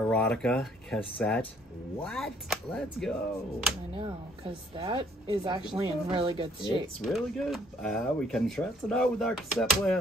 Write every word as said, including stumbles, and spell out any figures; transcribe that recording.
Erotica cassette. What? Let's go. I know, because that is actually in really good shape. It's really good. Uh, we can test it out with our cassette player.